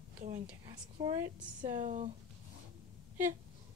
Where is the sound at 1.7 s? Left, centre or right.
Right.